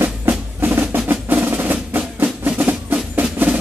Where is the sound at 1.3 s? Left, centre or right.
Right.